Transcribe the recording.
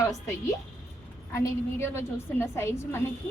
వస్తాయి. అండ్ ఇది వీడియోలో చూస్తున్న సైజు మనకి.